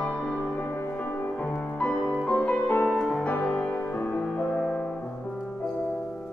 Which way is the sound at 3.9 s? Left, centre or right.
Left.